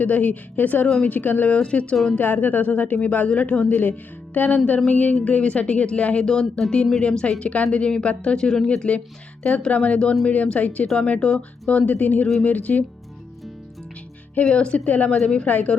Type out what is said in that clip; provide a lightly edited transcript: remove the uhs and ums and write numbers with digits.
दही हे सर्व मी चिकनला व्यवस्थित चोळून ते अर्ध्या तासासाठी मी बाजूला ठेवून दिले. त्यानंतर मी ग्रेव्हीसाठी घेतले आहे 2-3 मीडियम साईजचे कांदे जे मी पातळ चिरून घेतले. त्याचप्रमाणे 2 मीडियम साईजचे टोमॅटो, 2 ते 3 हिरवी मिरची हे व्यवस्थित तेलामध्ये मी फ्राय करून.